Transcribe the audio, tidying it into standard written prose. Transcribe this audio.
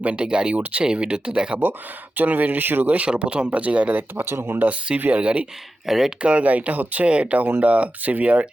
সেগমেন্টে গাড়ি উঠছে এই ভিডিওতে দেখাবো। চলুন ভিডিওটি শুরু করি। সর্বপ্রথম আমরা যে গাড়িটা দেখতে পাচ্ছেন হোন্ডা সিভিআর গাড়ি, রেড কালার গাড়িটা হচ্ছে এটা হোন্ডা সিভিআর।